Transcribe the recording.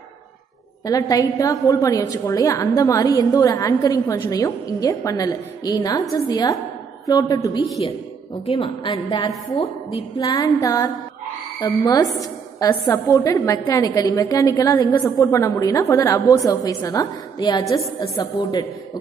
நல்லா டைட்டாக ஹோல்ட் பண்ணி வச்சுக்கோம் இல்லையா, அந்த மாதிரி எந்த ஒரு ஆங்கரிங் ஃபங்க்ஷனையும் இங்கே பண்ணலை. ஏன்னா just they are floated to be here. ஓகேமா? And therefore the plant are must supported mechanically. மெக்கானிக்கலாக அது எங்கே சப்போர்ட் பண்ண முடியும்னா ஃபர்தர் அபோவ் சர்ஃபேஸில் தான் they are just supported.